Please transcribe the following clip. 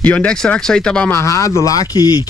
E onde é que será que isso aí tava amarrado lá que